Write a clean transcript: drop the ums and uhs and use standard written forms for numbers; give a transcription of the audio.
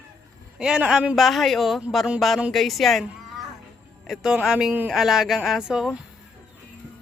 Ayan ang aming bahay, oh. Barong-barong guys yan. Ito ang aming alagang aso.